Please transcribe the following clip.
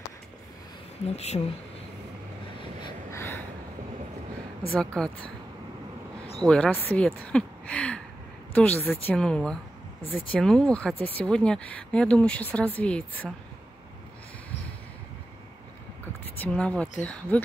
В общем, закат. Ой, рассвет. Тоже затянуло. Затянуло, хотя сегодня, ну, я думаю, сейчас развеется. Как-то темновато выглядит.